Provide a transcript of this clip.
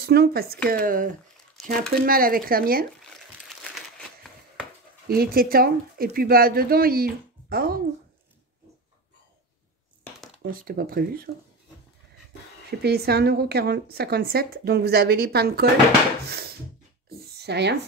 Non, parce que j'ai un peu de mal avec la mienne. Il était temps. Et puis, bah, dedans, il... Oh, oh, c'était pas prévu, ça. J'ai payé ça 1,57 €. Donc, vous avez les pains de colle. C'est rien.